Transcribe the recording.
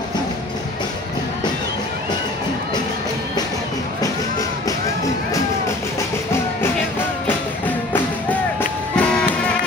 Qué bonito.